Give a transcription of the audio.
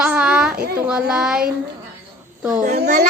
Ha, ito nga line. To.